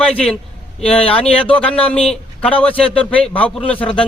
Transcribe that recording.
पाहिजे. आणि या दोघांना मी कडावासीतर्फे भावपूर्ण श्रद्धांजली.